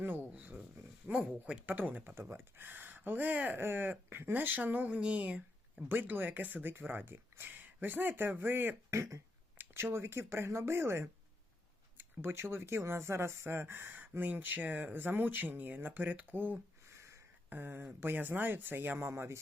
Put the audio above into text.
Ну, можу хоч патрони подавати. Але не шановні бидло, яке сидить в раді. Ви знаєте, ви чоловіків пригнобили, бо чоловіки у нас зараз нинче замучені напередку, бо я знаю це, я мама.